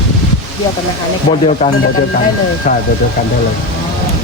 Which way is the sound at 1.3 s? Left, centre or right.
Centre.